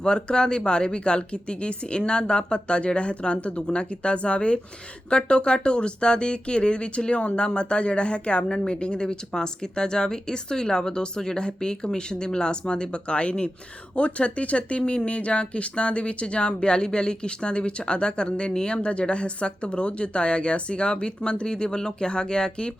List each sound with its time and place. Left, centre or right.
0.0 s speech: left